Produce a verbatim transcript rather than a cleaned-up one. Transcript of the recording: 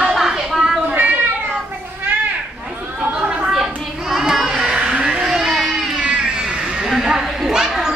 กว้าง ต้องทำเสียงไงคะ